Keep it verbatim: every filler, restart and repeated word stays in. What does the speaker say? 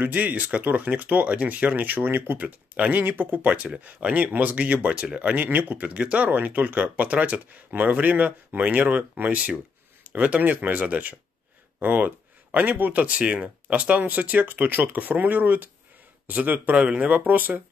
Людей, из которых никто один хер ничего не купит. Они не покупатели, они мозгоебатели. Они не купят гитару, они только потратят мое время, мои нервы, мои силы. В этом нет моей задачи. Вот. Они будут отсеяны. Останутся те, кто четко формулирует, задает правильные вопросы.